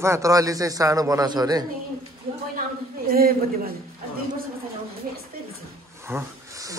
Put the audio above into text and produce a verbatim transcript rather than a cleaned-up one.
तर अहिले चाहिँ सानो बनाएको छ अरे। ए।